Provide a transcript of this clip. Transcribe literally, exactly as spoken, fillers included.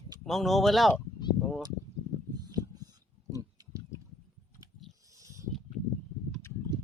มองหนูไปแล้วมองหนู